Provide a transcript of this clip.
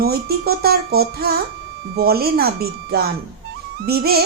নৈতিকতার কথা বলে না বিজ্ঞান। বিবেক।